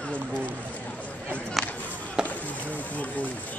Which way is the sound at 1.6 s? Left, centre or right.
Centre.